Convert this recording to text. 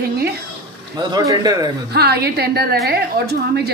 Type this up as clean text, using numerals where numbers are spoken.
मतलब थोड़ा टेंडर रहे मतलब। हाँ, ये टेंडर रहे। और जो हमें।